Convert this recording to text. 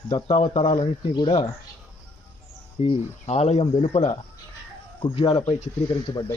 దత్తావతారాలన్నింటినీ కూడా ఈ ఆలయం వెలుపల కుడ్యాలపై చిత్రీకరించబడ్డాయి.